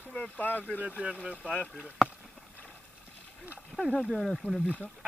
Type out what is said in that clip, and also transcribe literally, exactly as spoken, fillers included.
Έχουμε πάθει ρε, τι έχουμε πάθει ρε. Κοίτα τι ωραίος που είναι πίσω.